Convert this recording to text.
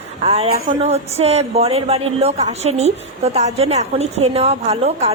আর এখনও হচ্ছে বরের বাড়ির লোক আসেনি, তো তার জন্য এখনই খেয়ে নেওয়া ভালো।